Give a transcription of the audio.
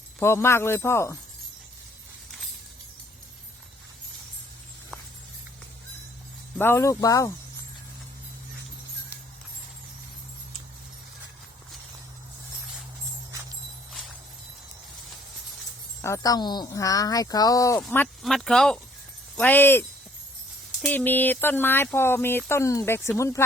พอมากเลยพ่อ เบาลูกเบา เราต้องหาให้เขามัดเขา ไว้ ที่มีต้นไม้พอมีต้นแบกสมุนไพร